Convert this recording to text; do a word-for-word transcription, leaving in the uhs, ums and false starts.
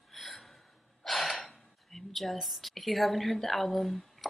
I'm just, if you haven't heard the album,